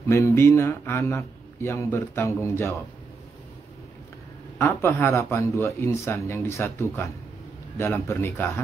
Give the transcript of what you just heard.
Membina anak yang bertanggung jawab. Apa harapan dua insan yang disatukan dalam pernikahan?